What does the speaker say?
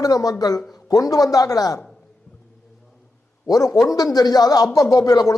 மக்கள் கொண்டு வந்தாங்களார். ஒரு ஒன்றும் தெரியாத அப்ப கோப்பையில கொண்டு.